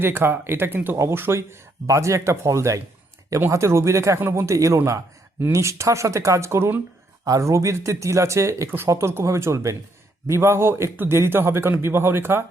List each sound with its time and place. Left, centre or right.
0.0 s a man's voice: right